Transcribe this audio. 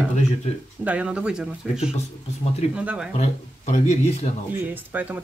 Подожди, ты... Да, я надо выдернуть, видишь? Ты посмотри, ну, давай. Проверь, есть ли она вообще. Есть, поэтому.